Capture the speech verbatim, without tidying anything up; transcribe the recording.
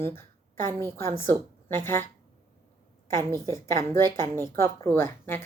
การมีความสุขนะคะ การมีกิจกรรมด้วยกันในครอบครัวนะคะ